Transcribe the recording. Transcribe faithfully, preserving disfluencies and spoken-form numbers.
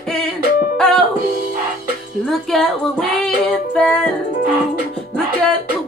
And oh, look at what we've been through. Look at what